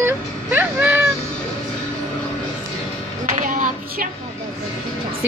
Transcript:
Но я вообще.